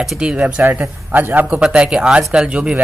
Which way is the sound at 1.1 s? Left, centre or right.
Right.